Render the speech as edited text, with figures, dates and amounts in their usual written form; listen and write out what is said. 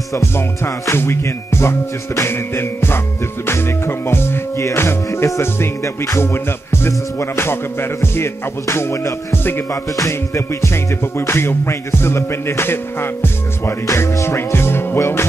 A long time so we can rock just a minute, then drop just a minute. Come on, yeah, it's a thing that we going up. This is what I'm talking about. As a kid, I was growing up, thinking about the things that we changed it, but we rearranged it. Still up in the hip hop. That's why they acting strangers. Well,